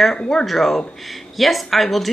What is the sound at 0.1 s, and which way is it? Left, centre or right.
Speech, centre.